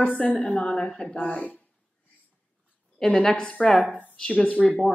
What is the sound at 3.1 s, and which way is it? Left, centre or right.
Speech, centre.